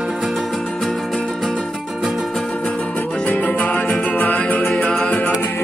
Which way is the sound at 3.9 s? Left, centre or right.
Left.